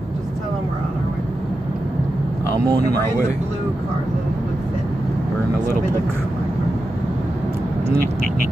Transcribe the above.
Just tell them we're on our way. I'm on my way. In the blue car, little blue Fit. We're in a little blue car.